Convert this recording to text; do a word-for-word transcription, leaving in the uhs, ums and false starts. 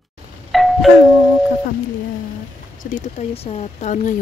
Hello, kapamilya! So dito tayo sa town ngayon.